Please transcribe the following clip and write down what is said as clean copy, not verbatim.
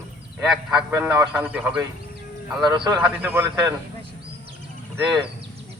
এক থাকবেন না, অশান্তি হবেই। আল্লাহ রসুল হাদিসে বলেছেন যে।